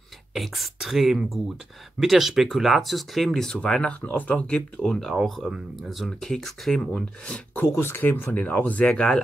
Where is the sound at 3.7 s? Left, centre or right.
Centre.